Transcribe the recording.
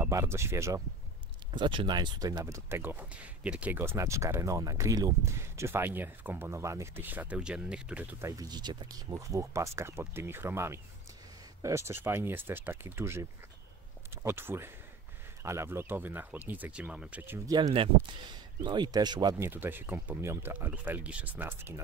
Bardzo świeżo. Zaczynając tutaj nawet od tego wielkiego znaczka Renault na grillu, czy fajnie wkomponowanych tych świateł dziennych, które tutaj widzicie, takich dwóch paskach pod tymi chromami. Też fajnie jest też taki duży otwór ala wlotowy na chłodnicę, gdzie mamy przeciwmgielne. No i też ładnie tutaj się komponują te alufelgi 16 na